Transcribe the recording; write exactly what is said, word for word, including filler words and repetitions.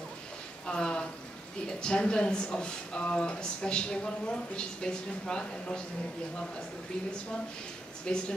Uh, the attendance of uh, especially one work, which is based in Prague and not in Jihlava as the previous one. It's based in